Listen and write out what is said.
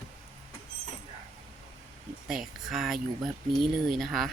แตกคาอยู่แบบนี้เลยนะคะ